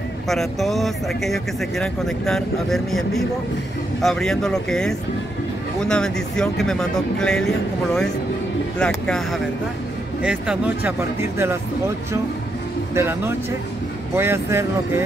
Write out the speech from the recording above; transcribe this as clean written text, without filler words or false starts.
Para todos aquellos que se quieran conectar a ver mi en vivo, abriendo lo que es una bendición que me mandó Clelia, como lo es la caja, ¿verdad? Esta noche a partir de las 8 de la noche voy a hacer lo que